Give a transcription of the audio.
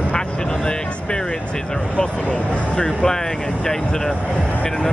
Passion and the experiences are possible through playing and games in an